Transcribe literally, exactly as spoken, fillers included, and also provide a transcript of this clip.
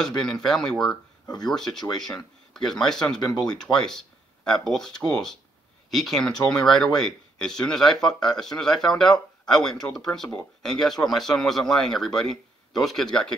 Husband and family were of your situation, because my son's been bullied twice at both schools. He came and told me right away. As soon as I fuck, uh, as soon as I found out, I went and told the principal. And guess what? My son wasn't lying, everybody. Those kids got kicked.